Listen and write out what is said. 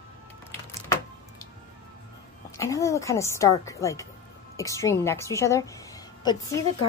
I know they look kind of stark, like extreme next to each other, but see the